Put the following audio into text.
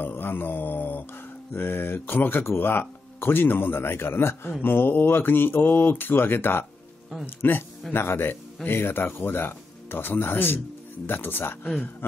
細かくは個人のもんじゃないからな、もう大枠に大きく分けた、ね、中で A 型はこうだとかそんな話だとさ、